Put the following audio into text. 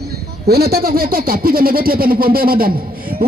Unataka kuokoka? Piga magoti hapa nikuombee, madam.